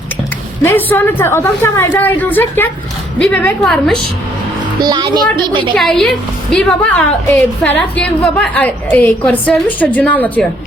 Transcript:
Neyse sonra adam tam evden ayrılacakken bir bebek varmış. Bu arada bu Lanetli bebek. hikayeyi bir baba, Ferhat diye bir baba, karısı ölmüş, çocuğunu anlatıyor.